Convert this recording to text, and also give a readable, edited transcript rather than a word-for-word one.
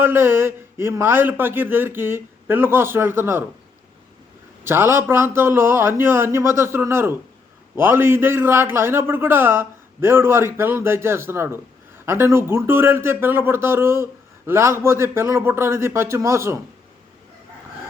వాళ్ళే ఈ మాయల పకీర్ దగ్గరికి పిల్లల కోసం వెళ్తున్నారు. చాలా ప్రాంతాల్లో అన్ని మతస్థులు ఉన్నారు, వాళ్ళు ఈ దగ్గరికి రావట్లే. అయినప్పుడు కూడా దేవుడు వారికి పిల్లలు దయచేస్తున్నాడు. అంటే నువ్వు గుంటూరు వెళ్తే పిల్లలు పుడతారు, లేకపోతే పిల్లలు పుట్టరు అనేది పచ్చి మోసం.